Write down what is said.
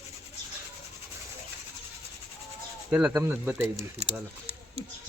પેલા તમને જ બતાવી દઈશું, હાલો.